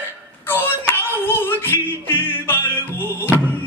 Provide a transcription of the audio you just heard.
또 나오지 말고.